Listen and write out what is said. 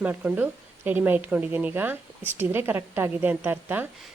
ಮಾಡಿಕೊಂಡು ರೆಡಿ ಮಾಡಿ ಇಟ್ಕೊಂಡಿದ್ದೀನಿ. ಈಗ ಇಷ್ಟಿದ್ರೆ ಕರೆಕ್ಟಾಗಿದೆ ಅಂತ ಅರ್ಥ.